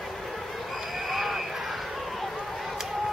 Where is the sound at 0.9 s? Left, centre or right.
Centre.